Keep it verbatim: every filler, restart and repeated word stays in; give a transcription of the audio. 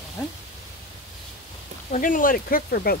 We're gonna let it cook for about